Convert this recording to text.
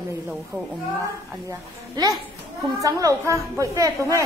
Nei lo ho awmna ania le khum chang lo kha bawihte tunge.